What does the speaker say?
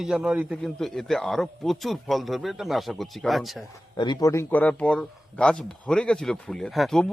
জানুয়ারিতে কিন্তু এতে আরো প্রচুর ফল ধরবে, এটা আমি আশা করছি। কারণ রিপোর্টিং করার পর গাছ ভরে গেছিল ফুলে, তবু।